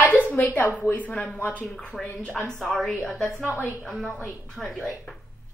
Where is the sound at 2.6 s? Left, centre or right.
Centre.